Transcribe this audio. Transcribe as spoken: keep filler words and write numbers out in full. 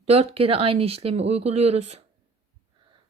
dört kere aynı işlemi uyguluyoruz.